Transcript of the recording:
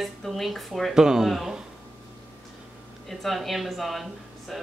The link for it Boom. Below. It's on Amazon, so.